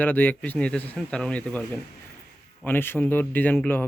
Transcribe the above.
যারা দুই এক পিস নিতে চাচ্ছেন তারাও নিতে পারবেন। অনেক সুন্দর ডিজাইনগুলো হবে।